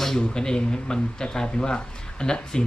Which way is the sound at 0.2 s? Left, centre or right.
Centre.